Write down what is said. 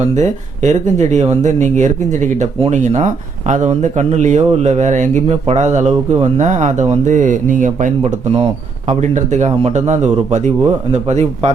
வந்து எருக்கஞ்செடியை வந்து நீங்கள் எருக்கஞ்செடி கிட்ட போனீங்கன்னா அதை வந்து கண்ணுலேயோ இல்லை வேறு எங்கேயுமே படாத அளவுக்கு வந்து அதை வந்து நீங்கள் பயன்படுத்தணும் அப்படின்றதுக்காக மட்டும்தான் அந்த ஒரு பதிவு. இந்த பதிவு.